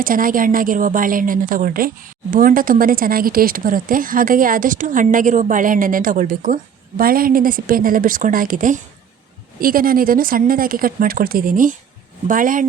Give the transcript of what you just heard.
ಚೆನ್ನಾಗಿ ಹಣ್ಣಾಗಿರುವ ಬಾಳೆಹಣ್ಣನ್ನು ತಗೊಂಡ್ರೆ ಬೋಂಡ ತುಂಬಾ ಚೆನ್ನಾಗಿ ಟೇಸ್ಟ್ ಬರುತ್ತೆ. ಹಾಗಾಗಿ ಆದಷ್ಟು ಹಣ್ಣಾಗಿರುವ ಬಾಳೆಹಣ್ಣನ್ನೇ ತಗೊಳ್ಬೇಕು. ಬಾಳೆಹಣ್ಣಿನ ಸಿಪ್ಪೆಯನ್ನೆಲ್ಲ ಬಿಡಿಸ್ಕೊಂಡು ಹಾಕಿದೆ. ಈಗ ನಾನು ಇದನ್ನು ಸಣ್ಣದಾಗಿ ಕಟ್ ಮಾಡ್ಕೊಳ್ತಿದ್ದೀನಿ. ಬಾಳೆಹಣ್ಣು.